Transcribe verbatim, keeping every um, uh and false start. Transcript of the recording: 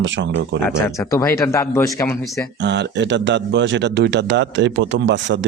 সংগ্রহ করি। আচ্ছা আচ্ছা, তো ভাই এটার দাঁত বয়স কেমন হয়েছে? আর এটার দাঁত বয়স, এটা দুইটা দাঁত, এই প্রথম বাচ্চা।